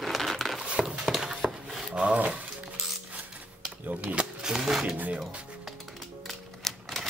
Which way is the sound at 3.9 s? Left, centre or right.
Right.